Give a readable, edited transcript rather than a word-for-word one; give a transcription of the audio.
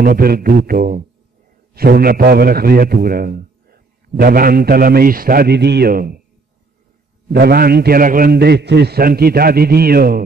Sono perduto, sono una povera creatura, davanti alla maestà di Dio, davanti alla grandezza e santità di Dio.